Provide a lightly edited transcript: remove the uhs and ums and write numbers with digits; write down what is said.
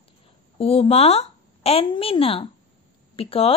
Uma and Mina, because